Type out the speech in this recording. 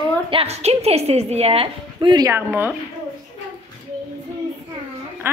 Yaxşı, kim tez-tez deyər? Buyur Yağmur. Timsah.